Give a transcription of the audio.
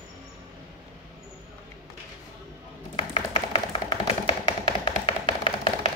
(no speech)